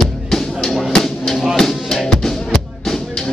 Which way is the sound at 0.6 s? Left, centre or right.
Centre.